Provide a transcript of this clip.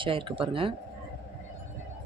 ஆயிருக்கு பாருங்கள்.